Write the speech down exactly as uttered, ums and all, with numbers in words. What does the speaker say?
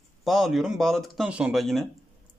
Bağlıyorum. Bağladıktan sonra yine.